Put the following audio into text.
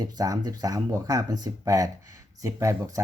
13 13 บวก 5 เป็น 18 18 บวก